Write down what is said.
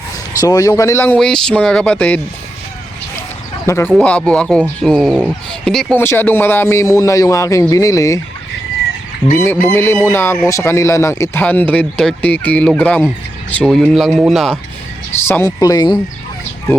So yung kanilang waste, mga kapatid, nakakuha po ako. So hindi po masyadong marami muna yung aking binili. Bumili muna ako sa kanila ng 830 kilogram. So yun lang muna. Sampling. So,